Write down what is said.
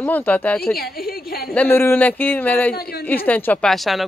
Mondta, tehát, hogy nem örül neki, mert egy Isten csapásának.